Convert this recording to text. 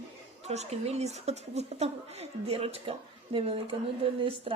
Трошки вилізло, то була там дирочка невелика, ну то не страшно.